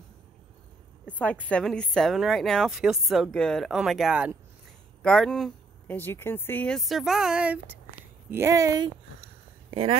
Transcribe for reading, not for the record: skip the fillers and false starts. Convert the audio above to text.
It's like 77 right now. Feels so good. Oh my God. Garden, as you can see, has survived. Yay. And I